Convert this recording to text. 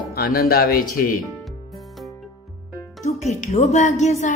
આનંદ આવે છે. તું કેટલો ભાગ્યશાળી.